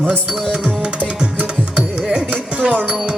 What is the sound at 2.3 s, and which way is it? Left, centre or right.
Music, right.